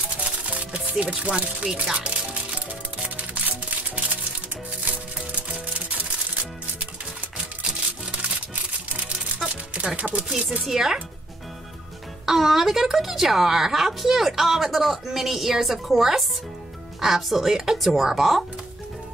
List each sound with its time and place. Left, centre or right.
0.5 s music: right
1.3 s music: right
2.0 s music: right
5.5 s music: right
6.8 s music: right
9.9 s chopping: right
10.7 s a woman's voice: centre
12.3 s a woman's voice: centre